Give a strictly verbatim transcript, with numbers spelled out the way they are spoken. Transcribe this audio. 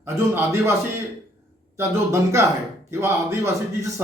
अजून आदिवासीचा जो दणका आहे किंवा आदिवासीची जी.